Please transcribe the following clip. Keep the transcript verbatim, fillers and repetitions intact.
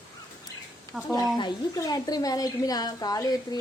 അപ്പോൾ കൈയൊക്കെ എത്രയും വേദനയായിരിക്കും, പിന്നെ ആ കാല് എത്രയും.